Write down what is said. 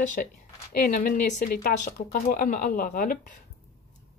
شيء. أنا من الناس اللي تعشق القهوة، اما الله غالب.